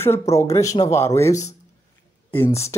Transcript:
Progression of R waves. Instead.